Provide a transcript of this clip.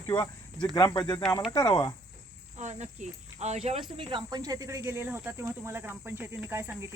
किंवा जे ग्रामपंचायतीने आम्हाला करावा. नक्की. ज्यावेळेस तुम्ही ग्रामपंचायतीकडे गेलेला होता तेव्हा तुम्हाला ग्रामपंचायतीने काय सांगितले?